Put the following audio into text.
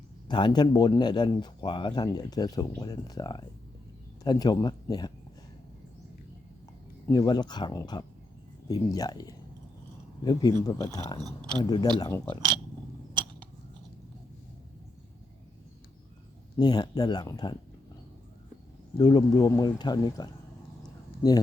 ฐานชั้นบนเนี่ยด้านขวาท่านจะสูงกว่าด้านซ้าย ท่านชมฮะนี่ฮะ นี่วัดระฆังครับ พิมพ์ใหญ่ หรือพิมพ์พระประธานเอาดูด้านหลังก่อนครับ นี่ฮะด้านหลังท่าน ดูรวมๆกันเท่านี้ก่อน เนี่ย